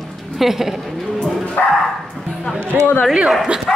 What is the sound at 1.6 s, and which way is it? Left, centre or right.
Bow-wow, left.